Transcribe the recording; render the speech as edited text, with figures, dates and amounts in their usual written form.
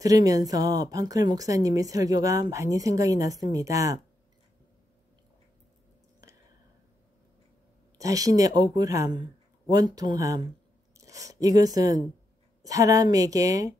들으면서 방클 목사님의 설교가 많이 생각이 났습니다. 자신의 억울함, 원통함, 이것은 사람에게